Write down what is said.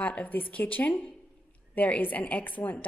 Part of this kitchen, there is an excellent